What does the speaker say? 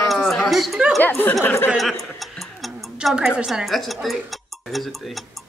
Yes. John Chrysler Center. That's a thing. That is a thing.